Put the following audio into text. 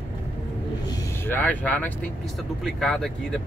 Já já nós tem pista duplicada aqui.